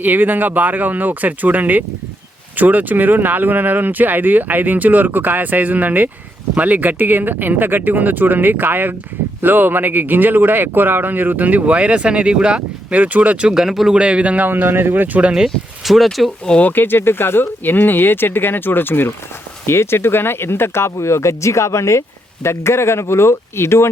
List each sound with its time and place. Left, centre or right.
0.0 s speech: right
13.5 s speech: centre
13.9 s speech: centre
14.5 s speech: right
15.4 s speech: centre
16.6 s speech: left